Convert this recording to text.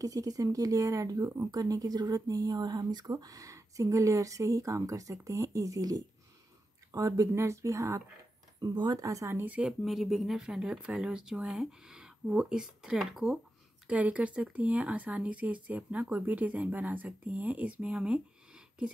किसी किस्म की लेयर ऐड करने की ज़रूरत नहीं है और हम इसको सिंगल लेयर से ही काम कर सकते हैं इजीली। और बिगनर्स भी आप बहुत आसानी से, मेरी बिगनर फेलोज़ जो हैं वो इस थ्रेड को कैरी कर सकती हैं आसानी से, इससे अपना कोई भी डिज़ाइन बना सकती हैं। इसमें हमें किसी